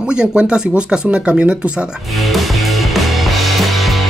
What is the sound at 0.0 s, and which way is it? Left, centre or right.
Speech, centre.